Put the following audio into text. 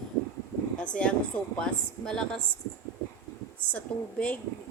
Kasi ang sopas malakas sa tubig.